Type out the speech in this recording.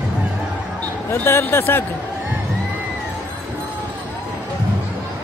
Anta, anta sak.